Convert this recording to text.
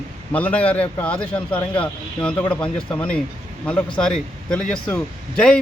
మల్లన్న గారి యొక్క ఆదేశానుసారంగా మేమంతా కూడా పనిచేస్తామని మళ్ళొకసారి తెలియజేస్తూ జై.